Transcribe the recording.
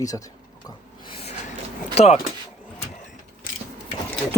Різати. Поки. Так.